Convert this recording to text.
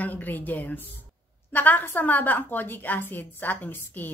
Ingredients. Nakakasama ba ang kojic acid sa ating skin?